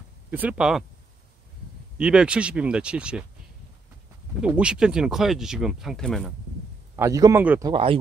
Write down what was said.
쓸밥 270입니다. 70. 근데 50cm는 커야지 지금 상태면은. 아, 이것만 그렇다고? 아,